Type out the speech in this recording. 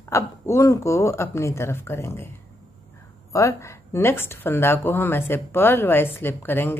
अब ऊन को अपनी तरफ करेंगे और नेक्स्ट फंदा को हम ऐसे Perl wise slip करेंगे।